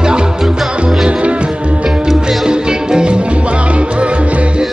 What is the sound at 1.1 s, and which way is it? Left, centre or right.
Music, right.